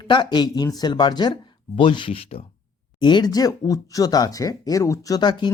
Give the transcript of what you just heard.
এটা এই ইনসেলবার্জের বৈশিষ্ট্য। এর যে উচ্চতা আছে, এর উচ্চতা